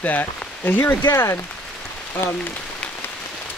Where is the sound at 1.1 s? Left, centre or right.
Left.